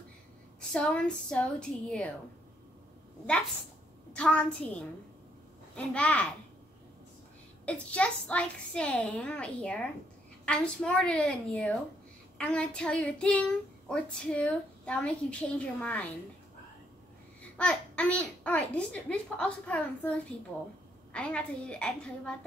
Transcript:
So and so to you. That's taunting and bad. It's just like saying right here, I'm smarter than you. I'm going to tell you a thing or two that'll make you change your mind. But, I mean, alright, this is also part of influence people. I didn't tell you about